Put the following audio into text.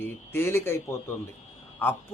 తేలికైపోతుంది. అప్పుడు.